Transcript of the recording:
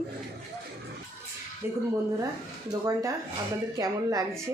দেখুন বন্ধুরা, দোকানটা আপনাদের কেমন লাগছে।